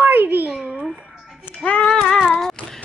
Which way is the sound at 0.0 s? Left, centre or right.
Right.